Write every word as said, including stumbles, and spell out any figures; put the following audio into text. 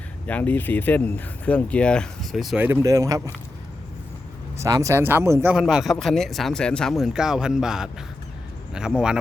ยางดีสี่เส้น เครื่องเกียร์สวยๆเดิมๆครับ สามแสนสามหมื่นเก้าพัน บาทครับคันนี้ สามแสนสามหมื่นเก้าพัน บาท นะครับเมื่อวาน